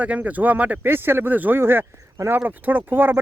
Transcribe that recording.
કેમ કે જોવા માટે સ્પેશિયલી બધું જોયું છે. અને આપણે થોડોક ફુવારો.